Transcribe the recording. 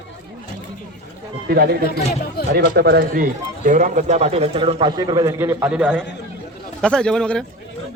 मुक्ती झालेली देणगी हरिभक्त परायण श्री देवराम गदल्या पाटील यांच्याकडून 501 रुपये देणगी आलेले आहे. कसं आहे जेवण वगैरे?